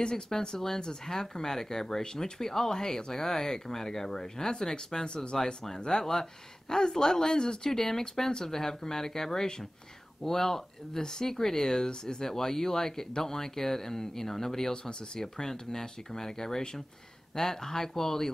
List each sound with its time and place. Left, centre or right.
0.0 s speech: left
5.0 s speech: left
5.3 s speech: left
7.7 s speech: centre